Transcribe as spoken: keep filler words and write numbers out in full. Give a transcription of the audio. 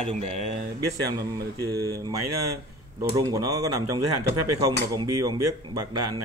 Dùng để biết xem là máy nó, độ rung của nó có nằm trong giới hạn cho phép hay không, và vòng bi, vòng biếc, bạc đạn.